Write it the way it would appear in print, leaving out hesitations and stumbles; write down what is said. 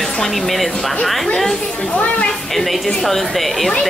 20 minutes behind us, and they just told us that if